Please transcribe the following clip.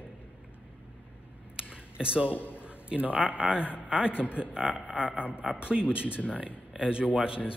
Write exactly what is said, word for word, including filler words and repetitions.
And so, you know, I I I, comp- I, I, I plead with you tonight as you're watching this.